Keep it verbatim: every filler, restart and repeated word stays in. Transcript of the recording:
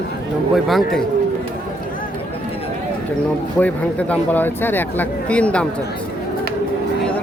নব্বই ভাঙতে, নব্বই ভাঙতে দাম বলা হয়েছে আর এক লাখ তিন দাম চাচ্ছে।